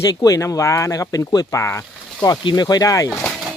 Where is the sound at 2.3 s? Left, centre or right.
Left.